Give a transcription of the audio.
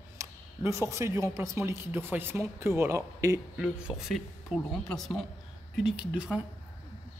Le forfait du remplacement liquide de refroidissement que voilà, et le forfait pour le remplacement du liquide de frein.